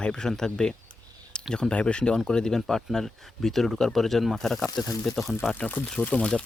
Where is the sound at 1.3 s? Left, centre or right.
Centre.